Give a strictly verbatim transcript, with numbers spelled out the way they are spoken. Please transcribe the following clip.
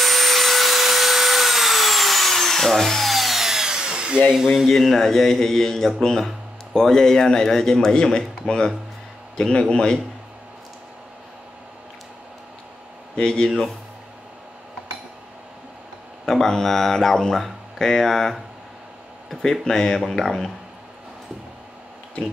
Rồi dây nguyên zin nè, dây thì Nhật luôn nè. Ủa dây này là dây Mỹ rồi mày mọi người, chuẩn này của Mỹ, dây zin luôn. Nó bằng đồng nè, cái cái phíp này bằng đồng.